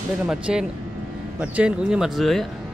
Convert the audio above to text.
Đây là mặt trên cũng như mặt dưới.